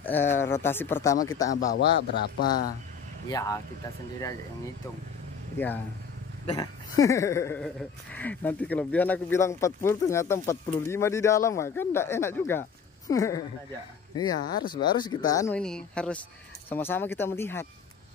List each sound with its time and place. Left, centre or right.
0.0 s speech: centre
1.8 s a man's voice: left
3.3 s speech: centre
5.6 s speech: centre